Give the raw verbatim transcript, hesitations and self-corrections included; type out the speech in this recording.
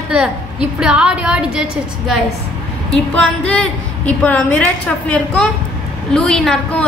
இப்படி ஆடி ஆடி ஜெயிச்சிருச்சு காய்ஸ். இப்போ வந்து இப்போ மிரேஜ் ஃபப்னியருக்கும் லூயினாருக்கும்.